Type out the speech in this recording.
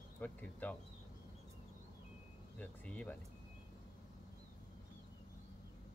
ກົດຖືກຕ້ອງ ເລືອກສີບາດນີ້.